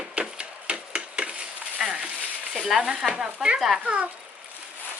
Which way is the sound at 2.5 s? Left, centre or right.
Centre.